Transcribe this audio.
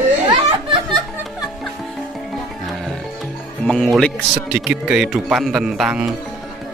Nah, mengulik sedikit kehidupan tentang.